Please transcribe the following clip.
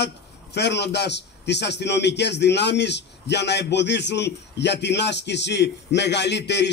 Φέρνοντας τις αστυνομικές δυνάμεις για να εμποδίσουν για την άσκηση μεγαλύτερης.